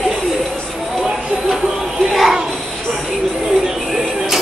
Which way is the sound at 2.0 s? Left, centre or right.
Centre.